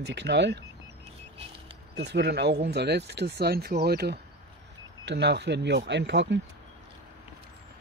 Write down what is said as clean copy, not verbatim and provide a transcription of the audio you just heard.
Signal. Das wird dann auch unser letztes sein für heute. Danach werden wir auch einpacken.